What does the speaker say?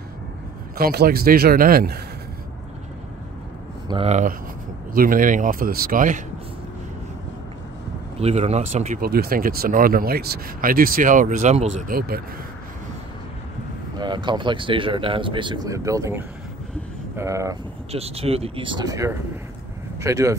Complexe Desjardins, illuminating off of the sky. Believe it or not, some people do think it's the Northern Lights. I do see how it resembles it though, but Complexe Desjardins is basically a building just to the east of here, which I do have